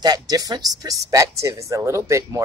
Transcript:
That different perspective is a little bit more.